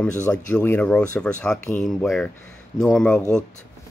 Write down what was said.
Like Julian Erosa versus Hakeem, where Norma looked